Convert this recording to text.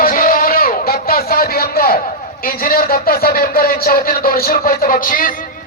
दत्तासाहेब Yamgar, engineer दत्तासाहेब Yamgar यांच्या वतीने 200 रुपयाचं बक्षीस.